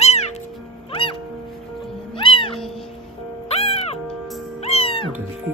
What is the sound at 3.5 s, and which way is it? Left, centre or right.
Music, centre.